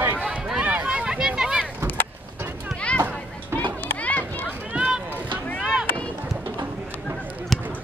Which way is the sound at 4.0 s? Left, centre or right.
Left.